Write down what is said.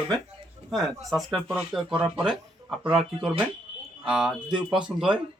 করবেন। হ্যাঁ, সাবস্ক্রাইব করার পরে আপনারা কি করবেন, যদি পছন্দ হয়।